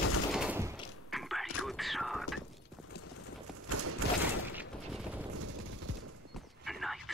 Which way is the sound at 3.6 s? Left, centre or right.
Right.